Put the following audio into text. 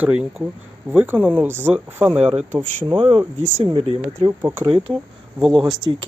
Скриньку, виконану з фанери товщиною 8 мм, покриту вологостійким.